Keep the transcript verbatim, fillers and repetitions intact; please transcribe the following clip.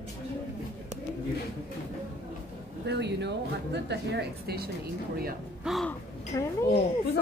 Well, you know, I put the hair extension in Korea. Really? 어,